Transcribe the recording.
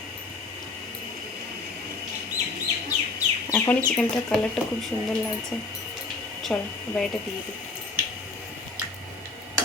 এখনই চিকেনটার কালারটা খুব সুন্দর লাগছে। চলো এবার এটা দিয়ে দিই।